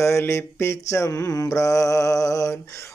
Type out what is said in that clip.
കലിപ്പിച്ചമ്പ്രാൻ.